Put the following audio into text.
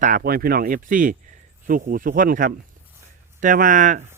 ตาพ่อแม่พี่น้อง FC สู่ขู่สู่คนครับ แต่ว่า